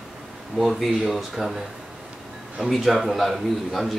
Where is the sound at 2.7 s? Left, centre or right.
Centre.